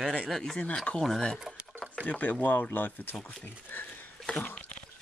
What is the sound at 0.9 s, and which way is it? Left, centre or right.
Speech, left.